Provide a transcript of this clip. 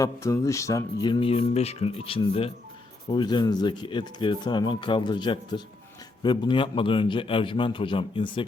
Yaptığınız işlem 20-25 gün içinde o üzerinizdeki etkileri tamamen kaldıracaktır. Ve bunu yapmadan önce Ercüment Hocam Instagram